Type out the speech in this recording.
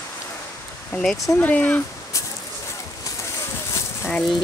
Αλέξανδρε.